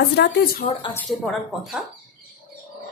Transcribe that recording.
আজ রাতে ঝড় আছড়ে পড়ার কথা।